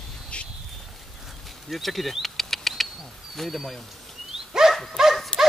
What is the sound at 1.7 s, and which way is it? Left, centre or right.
Insect, centre.